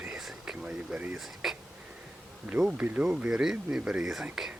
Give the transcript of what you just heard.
Берізоньки мої берізоньки. Любі, любі, рідні берізоньки.